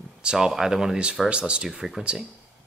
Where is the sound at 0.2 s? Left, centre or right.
Centre.